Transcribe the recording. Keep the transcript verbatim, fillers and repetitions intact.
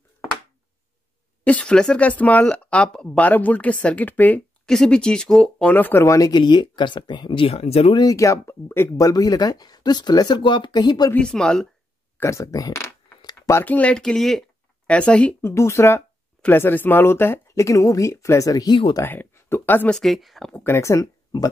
इस फ्लैशर का इस्तेमाल आप बारह वोल्ट के सर्किट पे किसी भी चीज को ऑन ऑफ करवाने के लिए कर सकते हैं। जी हाँ, जरूरी नहीं कि आप एक बल्ब ही लगाएं, तो इस फ्लैशर को आप कहीं पर भी इस्तेमाल कर सकते हैं। पार्किंग लाइट के लिए ऐसा ही दूसरा फ्लैशर इस्तेमाल होता है, लेकिन वो भी फ्लैशर ही होता है। तो आज मैं इसके आपको कनेक्शन बता।